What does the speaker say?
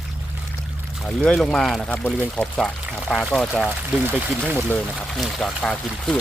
เลื้อยลงมานะครับ บริเวณขอบสระปลาก็จะดึงไปกินทั้งหมดเลยนะครับ เนื่องจากปลากินพืช